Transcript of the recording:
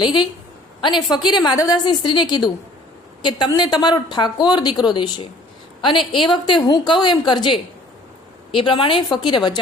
લઈ ગઈ અને ફકીરે માધવદાસની સ્ત્રીને કીધું કે તમને તમારો ઠાકોર દીકરો દેશે અને એ વખતે હું કહું એમ કરજે. એ પ્રમાણે ફકીરે વચન.